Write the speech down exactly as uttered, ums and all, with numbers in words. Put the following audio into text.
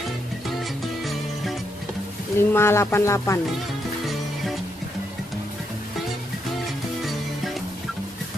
lima delapan delapan.